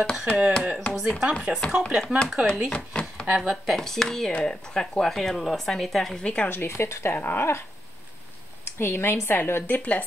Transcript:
Vos étampes restent complètement collées à votre papier pour aquarelle, là. Ça m'est arrivé quand je l'ai fait tout à l'heure. Et même ça l'a déplacé.